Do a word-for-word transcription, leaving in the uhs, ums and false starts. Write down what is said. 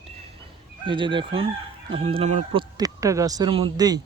এই যে দেখুন, আলহামদুলিল্লাহ আমার প্রত্যেকটা গাছের মধ্যেই।